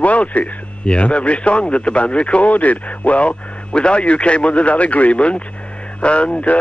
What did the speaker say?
Royalties of every song that the band recorded. Well, Without You came under that agreement, and